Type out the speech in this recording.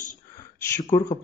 Syukur.